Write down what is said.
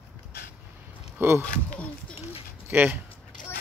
Huh. Okay.